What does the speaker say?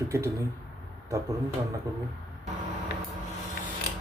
কেটে নিই, তারপর রান্না করবো।